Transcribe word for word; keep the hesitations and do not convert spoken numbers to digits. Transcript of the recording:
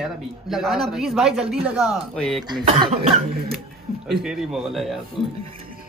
यार अभी। लगाना प्लीज भाई, जल्दी लगा। ओए एक मिनट, तेरी माहौल है यार तू।